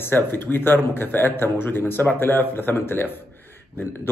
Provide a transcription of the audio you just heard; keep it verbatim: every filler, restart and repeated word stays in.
حساب في تويتر مكافآتها موجودة من سبعة آلاف ل ثمانية آلاف. من.